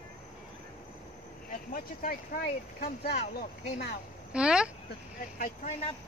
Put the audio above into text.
As much as I try, it comes out. Look, came out. Huh? I try not.